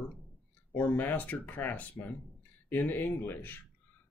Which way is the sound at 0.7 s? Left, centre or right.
Left.